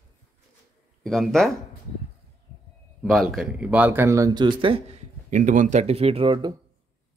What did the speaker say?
ఇదంతా బాల్కనీ. ఈ బాల్కనీలో చూస్తే ఇంటి ముందు 30 ఫీట్ రోడ్డు.